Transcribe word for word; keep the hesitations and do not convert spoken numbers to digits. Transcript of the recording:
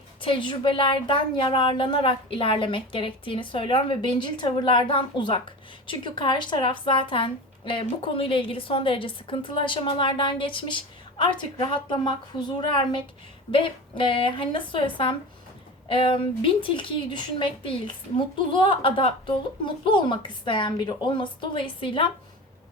Tecrübelerden yararlanarak ilerlemek gerektiğini söylüyorum ve bencil tavırlardan uzak. Çünkü karşı taraf zaten e, bu konuyla ilgili son derece sıkıntılı aşamalardan geçmiş. Artık rahatlamak, huzura ermek ve e, hani nasıl söylesem e, bin tilkiyi düşünmek değil, mutluluğa adapte olup mutlu olmak isteyen biri olması dolayısıyla.